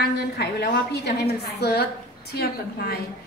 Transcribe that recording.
เงื่อนไขไว้แล้วว่าพี่จะให้มัน search เชือกกับใคร